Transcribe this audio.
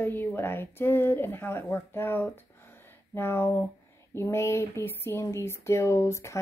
Show you what I did and how it worked out. Now, you may be seeing these dils kind